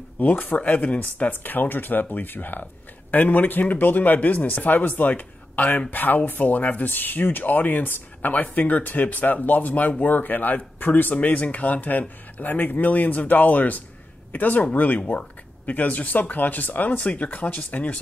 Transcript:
Look for evidence that's counter to that belief you have. And when it came to building my business, if I was like, I am powerful and I have this huge audience at my fingertips that loves my work and I produce amazing content and I make millions of dollars, it doesn't really work because your subconscious, honestly, your conscious and your